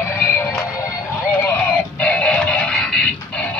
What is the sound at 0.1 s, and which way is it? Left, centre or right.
Music, left.